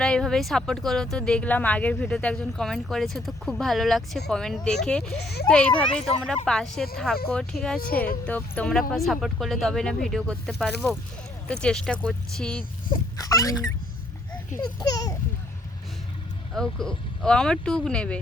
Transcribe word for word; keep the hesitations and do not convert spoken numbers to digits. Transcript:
এইভাবেই সাপোর্ট করো। তো দেখলাম আগের ভিডিওতে একজন কমেন্ট করেছে, তো খুব ভালো লাগছে কমেন্ট দেখে। তো এইভাবেই তোমরা পাশে থাকো, ঠিক আছে? তো তোমরা সাপোর্ট করলে তবে না ভিডিও করতে পারবো। তো চেষ্টা করছি। ও ও আমার টুক নেবে।